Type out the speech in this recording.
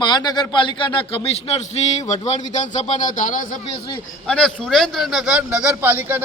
મહાનગરપાલિકાના કમિશનર શ્રી, વઢવાણ વિધાનસભાના ધારાસભ્યશ્રી અને સુરેન્દ્રનગર નગરપાલિકાના